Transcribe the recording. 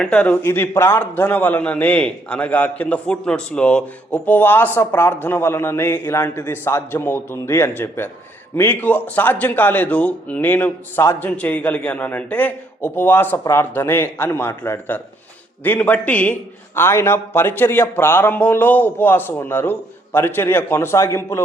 అంటారు, ఇది ప్రార్థన వలననే, అనగా కింద ఫుట్ నోట్స్లో ఉపవాస ప్రార్థన వలననే ఇలాంటిది సాధ్యమవుతుంది అని చెప్పారు. మీకు సాధ్యం కాలేదు, నేను సాధ్యం చేయగలిగానంటే ఉపవాస ప్రార్థనే అని మాట్లాడతారు. దీన్ని బట్టి ఆయన పరిచర్య ప్రారంభంలో ఉపవాసం ఉన్నారు, పరిచర్య కొనసాగింపులో.